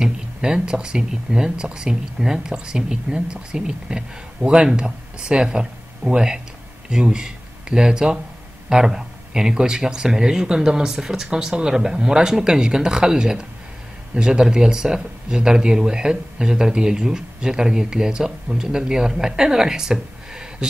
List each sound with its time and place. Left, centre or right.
0.0 s speech: centre